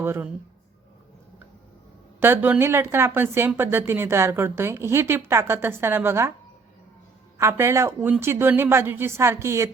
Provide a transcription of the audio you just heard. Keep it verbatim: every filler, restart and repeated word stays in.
वरून. तर दोन्ही लटकन आपण सेम पद्धतीने तयार करतोय. ही टीप टाकत असताना बघा, आपल्याला उंची दोन्ही बाजूची सारखी येत.